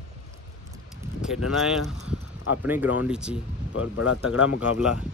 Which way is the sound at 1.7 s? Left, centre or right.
Centre.